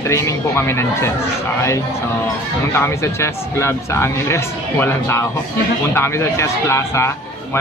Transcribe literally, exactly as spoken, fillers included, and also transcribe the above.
Training po kami ng chess. Okay? So, pumunta kami sa chess club sa Angeles. Walang tao. Punta kami sa chess plaza.